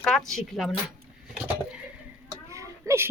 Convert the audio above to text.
কাজ শিখলাম না। মানে।